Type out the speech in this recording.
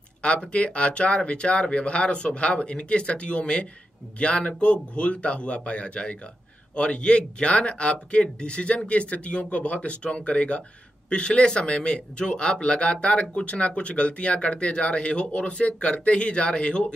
आपके आचार विचार व्यवहार स्वभाव इनकी स्थितियों में ज्ञान को घोलता हुआ पाया जाएगा और ये ज्ञान आपके डिसीजन की स्थितियों को बहुत स्ट्रांग करेगा। पिछले समय में जो आप लगातार कुछ ना कुछ गलतियां करते जा रहे हो और उसे करते ही जा रहे हो,